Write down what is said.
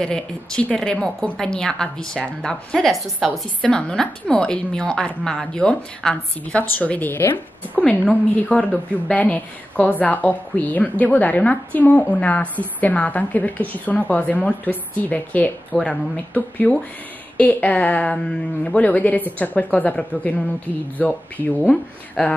ci terremo compagnia a vicenda. E adesso stavo sistemando un attimo il mio armadio, anzi vi faccio vedere. Siccome non mi ricordo più bene cosa ho qui, devo dare un attimo una sistemata, anche perché ci sono cose molto estive che ora non metto più e volevo vedere se c'è qualcosa proprio che non utilizzo più.